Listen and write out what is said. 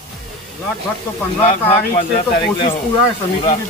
लगभग तो 15 तारीख से तो कोशिश पूरा है समिति।